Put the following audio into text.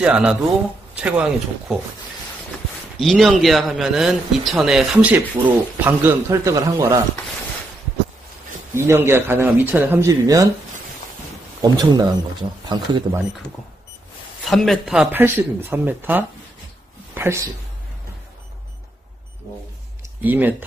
않아도 채광이 좋고, 2년 계약하면은 2000에 30으로 방금 설득을 한 거라 2년 계약 가능하면 2000에 30이면 엄청난 거죠. 방 크기도 많이 크고. 3m 80입니다. 3m 80. 2m.